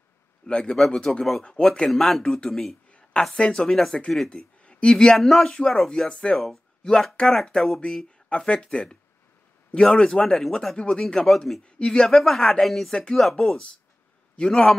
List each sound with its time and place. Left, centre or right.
0.5 s a woman's voice: centre
2.9 s a sound: centre
3.3 s speech: centre
3.6 s a woman's voice: centre
9.8 s a woman's voice: centre
11.6 s a woman's voice: centre
12.9 s speech: centre
13.2 s a woman's voice: centre